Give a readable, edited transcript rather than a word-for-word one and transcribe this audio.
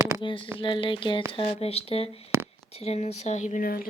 Bugün sizlerle GTA 5'te trenin sahibini öldüreceğiz.